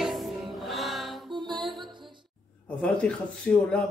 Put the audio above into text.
עברתי חצי עולם.